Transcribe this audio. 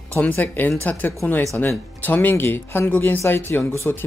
검색 N 차트 코너에서는 전민기 한국인사이트 연구소.